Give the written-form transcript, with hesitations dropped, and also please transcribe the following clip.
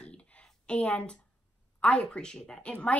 And I appreciate that. It might